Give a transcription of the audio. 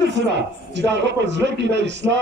څه ده چې د هغه په زړه کې د اسلام.